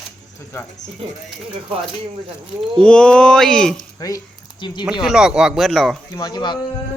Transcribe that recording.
สุดยอด มึงก็ขอที่มึงไปสั่น โอ้ย เฮ้ยจิ้มจิ้ม มันคือลอกออกเบิดเหรอ จิ้มออกจิ้มออก